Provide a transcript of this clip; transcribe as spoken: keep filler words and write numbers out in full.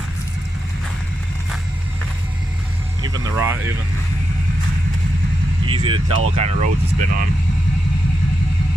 Even the rock, even easy to tell what kind of roads it's been on.